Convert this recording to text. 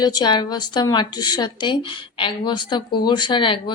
4 বস্তা মাটির সাথে 1 বস্তা গোবর সার, 1।